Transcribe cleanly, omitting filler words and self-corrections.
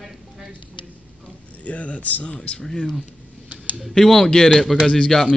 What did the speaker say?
Yeah, that sucks for him. He won't get it because he's got me.